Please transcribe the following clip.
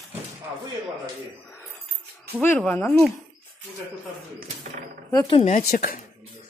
А, вырвано, Вырвано, ну. Уже кто-то был. Зато мячик.